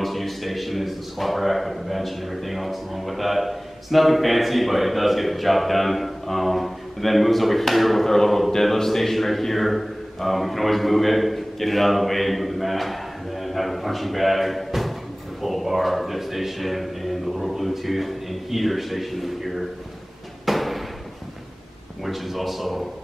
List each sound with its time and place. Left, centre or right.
0.0 s a man's voice: centre
20.4 s a sound: centre
22.0 s a man's voice: centre